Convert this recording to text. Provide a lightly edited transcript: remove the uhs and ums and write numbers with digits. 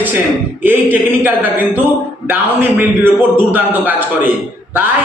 দেখছেন, এই টেকনিক্যালটা কিন্তু ডাউনি মিলডিউর উপর দুর্দান্ত কাজ করে। তাই।